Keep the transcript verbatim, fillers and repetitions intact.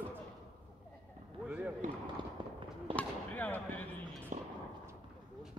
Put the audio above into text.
Прямо перед линией.